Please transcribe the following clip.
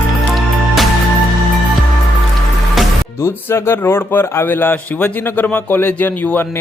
Dudhsagar road પર આવેલા શિવાજીનગરમાં collegian યુવાનને